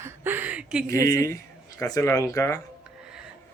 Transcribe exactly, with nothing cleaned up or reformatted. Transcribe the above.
কি? ঘি, কাঁচা লঙ্কা।